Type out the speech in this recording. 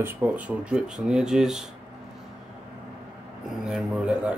Spots or drips on the edges, and then we'll let that